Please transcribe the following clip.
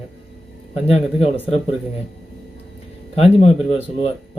பஞ்சாங்கத்துக்கு அவ்வளோ சிறப்பு இருக்குங்க. காஞ்சி மகாபெரிவார் சொல்லுவார்,